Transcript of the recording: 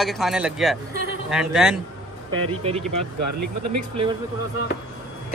के खाने लग गया है। And then peri peri के बाद गार्लिक, मतलब मिक्स फ्लेवर में थोड़ा सा।